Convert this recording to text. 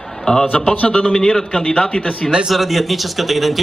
Започнат да номинират кандидатите си не заради етническата идентичност.